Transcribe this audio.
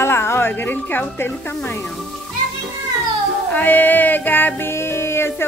Olha lá, ó, agora ele quer o dele também, ó. Aê, Gabi, o seu